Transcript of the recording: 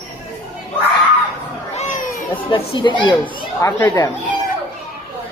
Let's see the eels after them.